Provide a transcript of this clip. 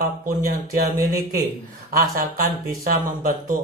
Apapun yang dia miliki, asalkan bisa membantu.